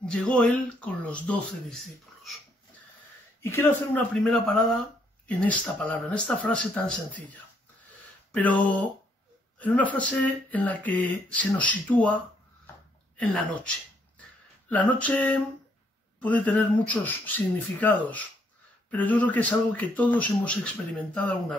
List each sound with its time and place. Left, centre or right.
0.0 s speech: centre
3.4 s speech: centre
13.2 s speech: centre